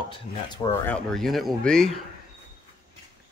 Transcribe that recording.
And that's where our outdoor unit will be.